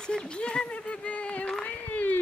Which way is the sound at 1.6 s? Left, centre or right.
Left.